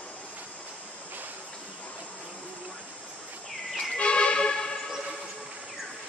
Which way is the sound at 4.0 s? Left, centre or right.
Left.